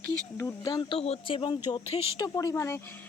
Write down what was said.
কি দুর্দান্ত হচ্ছে এবং যথেষ্ট পরিমাণে।